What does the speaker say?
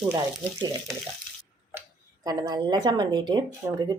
ചൂടായിട്ട് മിക്സിയിലേക്ക് കൊടുക്കാം. കാരണം നല്ല ചമ്മന്തിയായിട്ട് നമുക്ക് കിട്ടും.